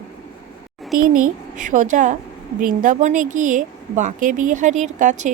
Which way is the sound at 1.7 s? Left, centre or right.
Right.